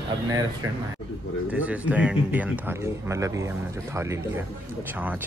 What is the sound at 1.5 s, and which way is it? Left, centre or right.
Speech, centre.